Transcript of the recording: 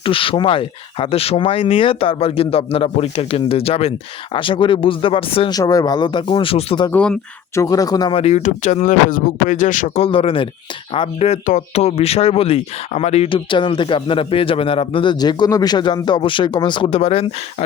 একটু সময়, হাতে সময় নিয়ে তারপর কিন্তু আপনারা পরীক্ষার কেন্দ্রে যাবেন। আশা করি বুঝতে পারছেন। সবাই ভালো থাকুন, সুস্থ থাকুন। চোখ রাখুন আমার ইউটিউব চ্যানেলে, ফেসবুক পেজে। সকল ধরনের আপডেট তথ্য বিষয়বলি আমার ইউটিউব চ্যানেল থেকে আপনারা পেয়ে যাবেন। আর আপনাদের যে কোনো বিষয় জানতে অবশ্যই কমেন্টস করতে পারেন। আর